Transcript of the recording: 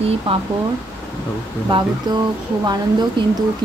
পাঁপড়। বাবু তো খুব আনন্দ, কিন্তু।